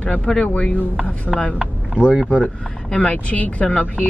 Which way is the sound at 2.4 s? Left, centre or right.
Left.